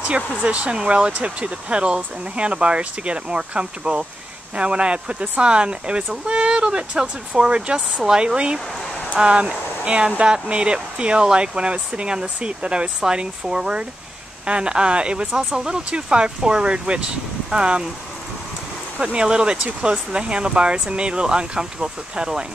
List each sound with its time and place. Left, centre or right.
0.4 s speech: right
18.9 s speech: centre